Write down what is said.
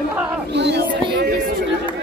J'ai une question.